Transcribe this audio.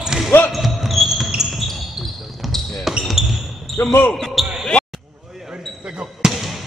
Look. Yeah. Good move. Ready, set, go.